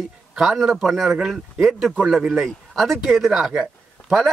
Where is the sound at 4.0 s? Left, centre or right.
Left.